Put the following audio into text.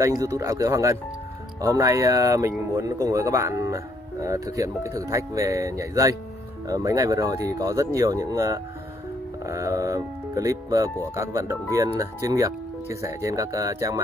Kênh YouTube Áo Cưới Hoàng Ngân. Hôm nay mình muốn cùng với các bạn thực hiện một cái thử thách về nhảy dây. Mấy ngày vừa rồi thì có rất nhiều những clip của các vận động viên chuyên nghiệp chia sẻ trên các trang mạng.